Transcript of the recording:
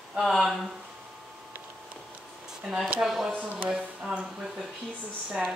And I felt also with the pieces that